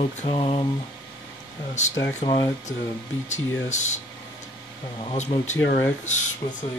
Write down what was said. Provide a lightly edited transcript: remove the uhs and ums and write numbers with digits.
Osmocom stack on it, BTS Osmo TRX with a